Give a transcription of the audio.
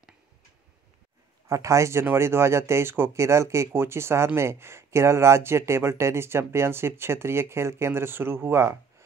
28 जनवरी 2023 को केरल के कोची शहर में केरल राज्य table tennis championship क्षेत्रीय खेल केंद्र शुरू हुआ।